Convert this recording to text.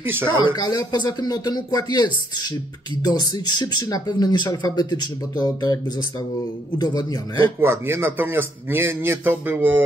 Pisze, tak, ale poza tym no, ten układ jest szybki, dosyć szybszy na pewno niż alfabetyczny, bo to jakby zostało udowodnione. Dokładnie, natomiast nie to było.